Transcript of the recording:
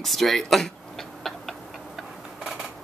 Straight.